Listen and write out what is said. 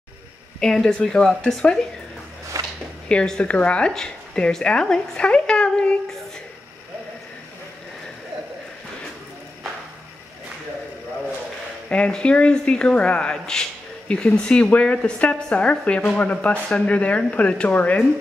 And as we go out this way, here's the garage. There's Alex. Hi, Alex. And here is the garage. You can see where the steps are if we ever want to bust under there and put a door in.